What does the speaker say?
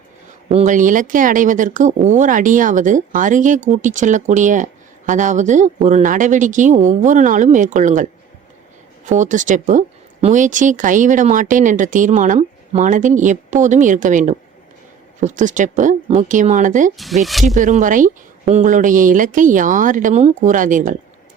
உங்கள் இலக்கை அடைவதற்கு ஓர் அடியாவது அருகே கூட்டிச் செல்லக்கூடிய, அதாவது ஒரு நடவடிக்கையை ஒவ்வொரு நாளும் மேற்கொள்ளுங்கள். ஃபோர்த்து ஸ்டெப்பு, முயற்சியை கைவிட மாட்டேன் என்ற தீர்மானம் மனதில் எப்போதும் இருக்க வேண்டும். ஃபிஃப்த்து ஸ்டெப்பு முக்கியமானது, வெற்றி பெறும் வரை உங்களுடைய இலக்கை யாரிடமும் கூறாதீர்கள்.